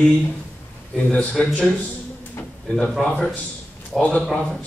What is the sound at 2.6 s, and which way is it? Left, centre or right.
A man's voice, centre.